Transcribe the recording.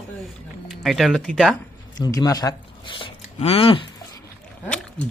এটা হলো তিতা গিমা শাক।